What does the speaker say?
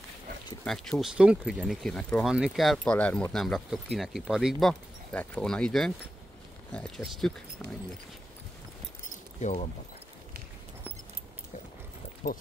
Itt megcsúsztunk, ugye Nikinek rohanni kell, Palermót nem raktuk ki neki padikba, lett volna időnk, elcsesztük, mindegy. Jó van, papa.